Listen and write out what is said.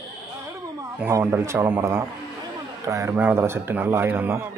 முகவண்டல் சோள மரம் தான். அருமையான தலை செட்டு, நல்ல ஆயுதம் தான்.